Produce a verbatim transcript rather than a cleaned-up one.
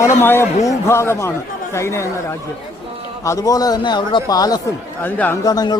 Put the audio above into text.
വിശാലമായ ഭൂഭാഗമാണ് ചൈന എന്ന രാജ്യം. അതുപോലെ തന്നെ അവരുടെ പാലസും അതിന്റെ അങ്കണങ്ങളും.